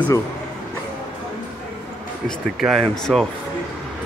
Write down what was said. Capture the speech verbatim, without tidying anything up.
It's the guy himself.